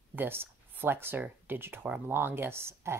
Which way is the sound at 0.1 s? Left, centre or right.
Right.